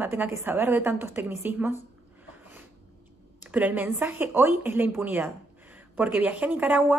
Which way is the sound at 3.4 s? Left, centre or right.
Centre.